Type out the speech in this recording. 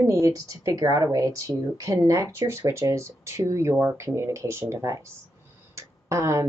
Need to figure out a way to connect your switches to your communication device.